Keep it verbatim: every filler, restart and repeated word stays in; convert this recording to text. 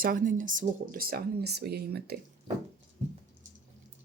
Досягнення свого, досягнення своєї мети.